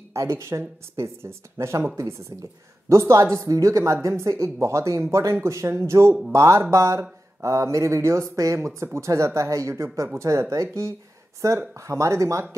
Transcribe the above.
Addiction specialist, नशा मुक्ति विशेषज्ञ। दोस्तों, आज इस वीडियो के माध्यम से एक बहुत ही इंपॉर्टेंट क्वेश्चन जो बार बार मेरे वीडियोस पे मुझसे पूछा जाता है, यूट्यूब पर पूछा जाता है कि सर हमारे दिमाग के